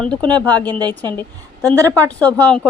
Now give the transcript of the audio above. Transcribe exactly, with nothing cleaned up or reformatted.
అందుకునే భాగ్యం దయచేయండి. తొందరపాటు స్వభావం.